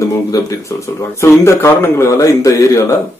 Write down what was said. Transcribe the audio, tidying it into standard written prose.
மூழ்குது அப்படின்னு சொல்லி சொல்றாங்க. சோ இந்த காரணங்களால இந்த ஏரியால